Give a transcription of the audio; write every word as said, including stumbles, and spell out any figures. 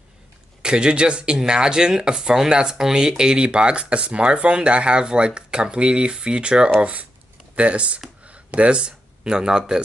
Could you just imagine a phone that's only eighty bucks, a smartphone that have like completely feature of this, this, no, not this.